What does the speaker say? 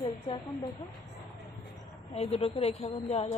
খেলছে এখন দেখো, এই দুটোকে রেখে এখন যাওয়া।